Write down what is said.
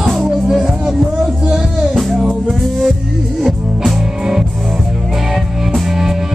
Lord, won't you have mercy on me?